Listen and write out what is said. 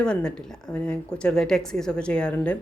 വന്നിട്ടില്ല. അവന് ചെറുതായിട്ട് എക്സസൈസൊക്കെ ചെയ്യാറുണ്ട്.